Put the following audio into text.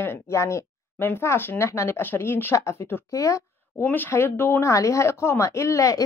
يعني ما ينفعش إن إحنا نبقى شاريين شقة في تركيا ومش هيدونا عليها إقامة إلا.